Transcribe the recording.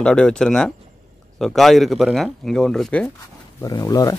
அப்படியே வச்சுருந்தேன். ஸோ காய் இருக்குது பாருங்கள், இங்கே ஒன்று இருக்குது பாருங்கள் உள்ளார.